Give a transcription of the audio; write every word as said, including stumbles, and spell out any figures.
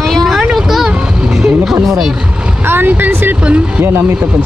Ano ka? Ano pa mo ray? An pencil pon. Yan, namin ito.